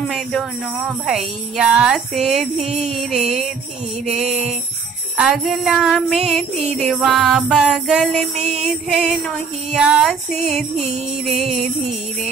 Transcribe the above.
दोनों भैया से धीरे धीरे। अगला में तिरवा बगल में धनुहिया से धीरे धीरे।